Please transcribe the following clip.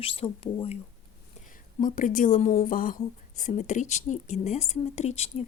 Собою. Ми приділимо увагу симетричній і несиметричній.